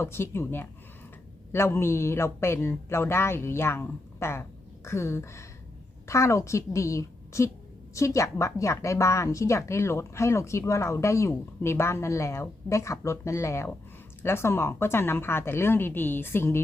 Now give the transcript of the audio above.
คิดอยู่เนี่ย เรามีเราเป็นเราได้หรือยัง แต่คือ ถ้าเราคิดดีคิดอยากได้บ้าน คิดอยากได้รถให้เราคิดว่าเราได้อยู่ในบ้านนั้นแล้ว ได้ขับรถนั้นแล้ว แล้วสมองก็จะนำพาแต่เรื่องดีๆ สิ่ง